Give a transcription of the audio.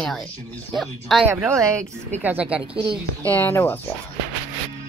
Yep, I have no legs because I got a kitty and a wolf.